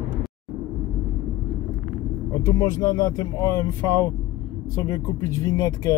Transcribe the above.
O, tu można na tym OMV sobie kupić winetkę.